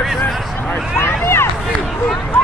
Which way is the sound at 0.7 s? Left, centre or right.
Left.